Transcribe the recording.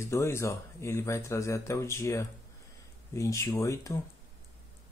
2, ó, ele vai trazer até o dia 28.